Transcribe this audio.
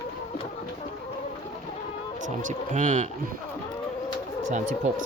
35 36.